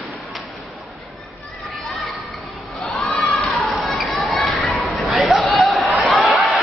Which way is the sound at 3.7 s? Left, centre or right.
Centre.